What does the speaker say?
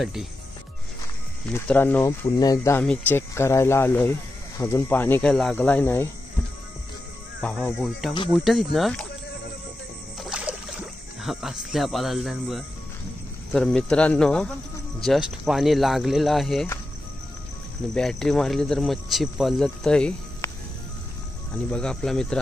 मित्रांनो, पुन्हा एकदा आम्ही चेक करायला आलोय. अजून पाणी काही लागलाय नाही. बाबा, बोयटा बोयटा ना कसल्या पालाल बर. तर मित्रांनो, जस्ट पाणी लागलेलं आहे. बॅटरी मारली तर मच्छी पलतय. आणि बघा आपला मित्र.